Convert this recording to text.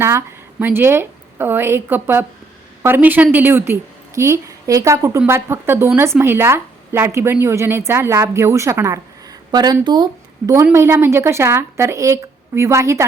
म्हणजे एक परमिशन दिली होती की एका कुटुंबात फक्त दोनच महिला लाडकी बहीण योजनेचा लाभ घेऊ शकणार. परंतु दोन महिला म्हणजे कशा, तर एक विवाहित.